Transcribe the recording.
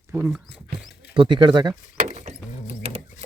पूर्ण. तो तिकडचा का?